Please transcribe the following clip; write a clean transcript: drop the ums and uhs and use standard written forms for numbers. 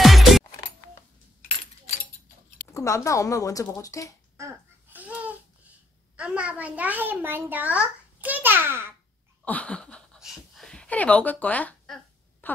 그럼 맘마 엄마 먼저 먹어도 돼? 어. 엄마 먼저, 해 먼저, 시작. 해리 먹을 거야? 어.